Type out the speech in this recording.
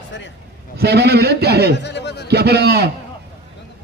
साहेबांना विनंती आहे की आपण.